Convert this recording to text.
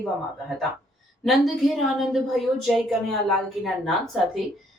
દેવામાં આવ્યા હતા. નંદ ઘેર આનંદ ભયો, જય કનૈયા લાલ કીના નાદ સાથે.